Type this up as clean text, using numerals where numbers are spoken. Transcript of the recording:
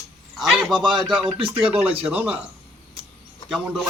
আরে বাবা, এটা অফিস থেকে গলাইছে, দাও না কেমন।